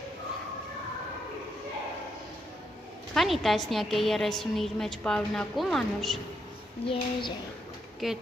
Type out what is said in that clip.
Քանի՞ տասնյակ է 30-ը իր մեջ պարունակում, Անուշ։ 3։